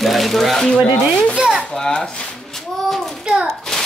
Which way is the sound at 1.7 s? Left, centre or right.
Centre.